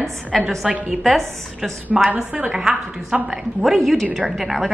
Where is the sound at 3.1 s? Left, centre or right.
Right.